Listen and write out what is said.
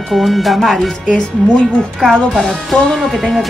Con Damaris. Es muy buscado para todo lo que tenga que